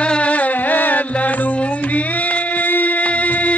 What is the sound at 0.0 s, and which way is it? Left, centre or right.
Middle eastern music, left.